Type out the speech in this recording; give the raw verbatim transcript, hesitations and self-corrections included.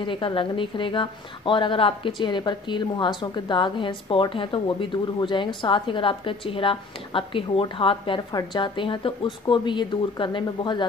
चेहरे का रंग निखरेगा और अगर आपके चेहरे पर कील मुहासों के दाग हैं, स्पॉट हैं, तो वो भी दूर हो जाएंगे। साथ ही अगर आपका चेहरा, आपके होठ, हाथ, पैर फट जाते हैं तो उसको भी ये दूर करने में बहुत ज़्यादा।